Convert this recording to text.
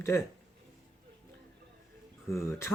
때 그.